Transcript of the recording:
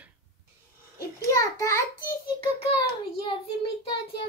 Ребята, а тиси какая замечательная.